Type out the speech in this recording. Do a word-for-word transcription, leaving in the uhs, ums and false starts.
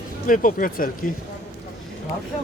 My po precelki.